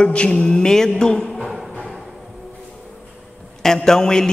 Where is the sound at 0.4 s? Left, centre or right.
Centre.